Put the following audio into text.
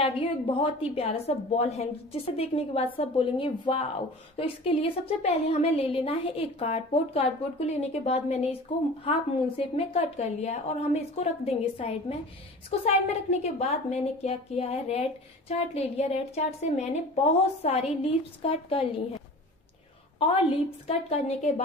आ गई एक बहुत ही प्यारा सा बॉल हैंगी, जिसे देखने के बाद सब बोलेंगे वाओ। तो इसके लिए सबसे पहले हमें ले लेना है एक कार्डबोर्ड। कार्डबोर्ड को लेने के बाद मैंने इसको half moon shape में कट कर लिया है और हम इसको रख देंगे साइड में। इसको साइड में रखने के बाद मैंने क्या किया है, रेड चार्ट ले लिया। रेड चार्ट से मैंने बहुत सारी लीव्स कट कर ली हैं और लीव्स कट करने के बाद।